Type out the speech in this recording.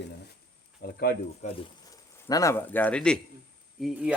వాళ్ళ card card నానా రెడ్డి ఈ.